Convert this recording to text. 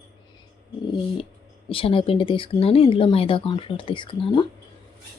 ఈ శనగపిండి తీసుకున్నాను. ఇందులో మైదా కార్న్ఫ్లోర్ తీసుకున్నాను.